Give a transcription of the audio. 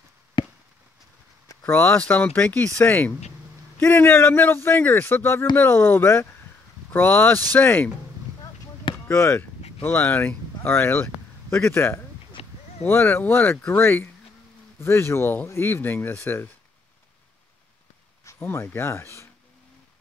Cross, thumb and pinky, same. Get in there, the middle finger slipped off your middle a little bit. Cross, same. Good. Hold on, honey. All right, look at that. What a great visual evening this is. Oh my gosh.